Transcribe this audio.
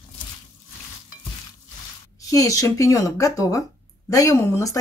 Хе из шампиньонов готово. Даем ему настояться.